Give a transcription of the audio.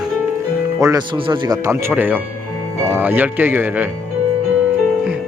원래 순서지가 단촐해요. 10개 교회를.